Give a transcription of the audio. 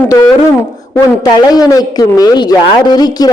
தோறும் உன் தலையணைக்கு மேல் யார் இருக்கிறார்?